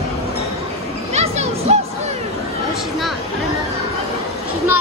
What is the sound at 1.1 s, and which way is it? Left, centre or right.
Music, right.